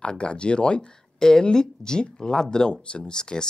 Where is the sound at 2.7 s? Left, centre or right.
Left.